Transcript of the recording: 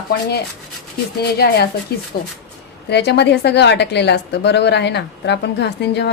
आपण हे खिसणीने जे आहे असं खिसतो, तर याच्यामध्ये हे सगळं अटकलेलं असतं, बरोबर आहे ना? तर आपण घासणीने जेव्हा